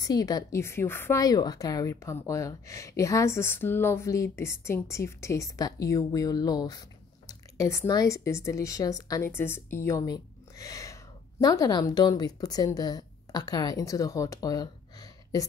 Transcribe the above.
See that if you fry your akara with palm oil, it has this lovely distinctive taste that you will love. It's nice, it's delicious, and it is yummy. Now that I'm done with putting the akara into the hot oil, it's